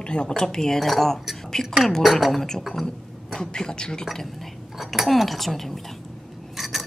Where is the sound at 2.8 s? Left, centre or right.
Centre.